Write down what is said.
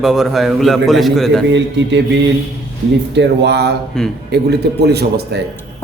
ব্যবহার হয় ওগুলো পলিশ করে দেন। টেবিল, টি টেবিল, লিফটের ওয়াল, এগুলিতে পলিশ অবস্থায়।